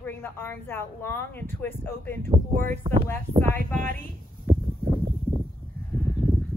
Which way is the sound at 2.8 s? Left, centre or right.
Centre.